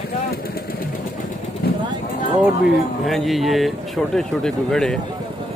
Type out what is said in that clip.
और भी हैं जी ये छोटे छोटे कोई वेड़े।